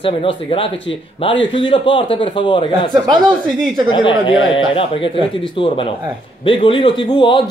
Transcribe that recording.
I nostri grafici. Mario, chiudi la porta per favore, grazie. Ma non si dice così in una diretta. No, perché altrimenti disturbano. Begolino TV oggi.